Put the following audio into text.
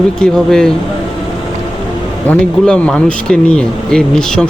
কীভাবে অনেকগুলো মানুষকে নিয়ে এই নৃশংস।